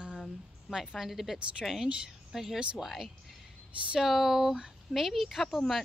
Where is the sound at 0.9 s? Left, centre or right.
Centre.